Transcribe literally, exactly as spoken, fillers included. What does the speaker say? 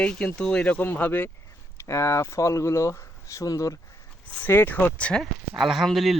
এই কিন্তু এরকমভাবে ফলগুলো সুন্দর সেট হচ্ছে, আলহামদুলিল্লাহ।